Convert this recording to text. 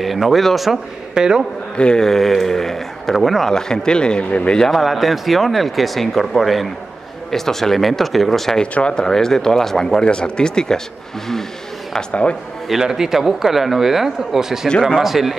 Novedoso, pero bueno, a la gente le llama la atención el que se incorporen estos elementos que yo creo que se ha hecho a través de todas las vanguardias artísticas hasta hoy. ¿El artista busca la novedad o se centra más en